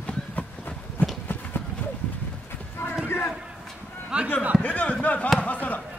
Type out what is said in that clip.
Հետևը, հետևը, մի հատ, հասարա։